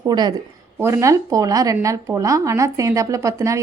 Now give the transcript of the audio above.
கூடாது. ஒரு நாள் போகலாம், 2 நாள் போகலாம். ஆனால் சேர்ந்தாப்புல 10 நாள்.